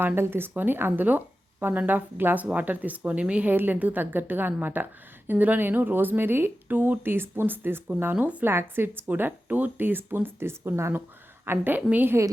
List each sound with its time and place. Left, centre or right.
0.0 s a woman's voice: right
8.4 s speech: right